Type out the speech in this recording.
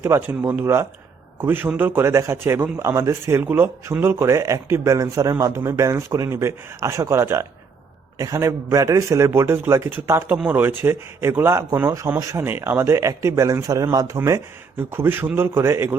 পাচ্ছেন বন্ধুরা, খুবই সুন্দর করে দেখাচ্ছে এবং আমাদের সেলগুলো সুন্দর করে অ্যাক্টিভ ব্যালেন্সারের মাধ্যমে ব্যালেন্স করে নিবে আশা করা যায়। এখানে ব্যাটারি সেলের ভোল্টেজগুলো কিছু তারতম্য রয়েছে, এগুলা কোনো সমস্যা নেই। আমাদের অ্যাক্টিভ ব্যালেন্সারের মাধ্যমে খুবই সুন্দর করে এগুলো।